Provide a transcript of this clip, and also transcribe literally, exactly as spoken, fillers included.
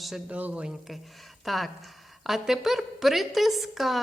Долоньки. Так, а тепер притискаємо.